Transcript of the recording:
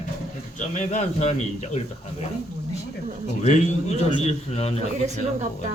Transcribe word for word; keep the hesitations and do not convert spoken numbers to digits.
그래서 좀 애매한 사람이 이제 어렵다 하는 거야. 어, 왜 이- 이전 이래서 나왔냐. 이래서는갑다.